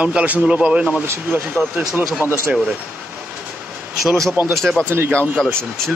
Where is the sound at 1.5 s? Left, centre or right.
Centre.